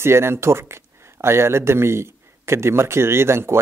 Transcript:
CNN Turk ayaa la damiyey kadib markii ciidanku.